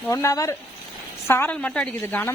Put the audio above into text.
1 hour சாரல் மட்டும் அடிக்குது. கனம்.